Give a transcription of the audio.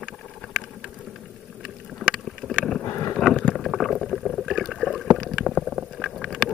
(no speech)